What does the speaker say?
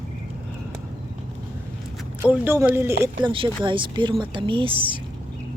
Although maliliit lang siya, guys, pero matamis.